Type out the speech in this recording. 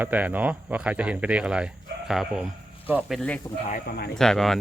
แต่เนาะว่าใครจะเห็นเป็นเลขอะไรครับผม ก็เป็นเลขส่งท้ายประมาณนี้ ใช่ประมาณ